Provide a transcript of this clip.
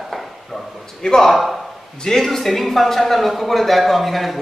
Plot করছে। এবার যেহেতু সেভিং ফাংশনটা লক্ষ্য করে দেখো, আমি এখানে।